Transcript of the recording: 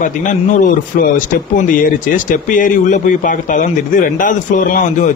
பார்த்தீங்கன்னா இன்னொரு ஒரு ஸ்டெப் வந்து ஏறிச்சு. ஸ்டெப் ஏறி உள்ளே போய் பார்த்தா தான் தெரியுது ரெண்டாவது ஃப்ளோர்லாம் வந்து.